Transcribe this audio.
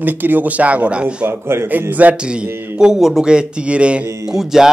Nĩ kĩrĩa ũgũcagũra. Mũhuko waku harĩa ũkinyĩte. Exactly. Koguo ndũgetigĩre. Kuja.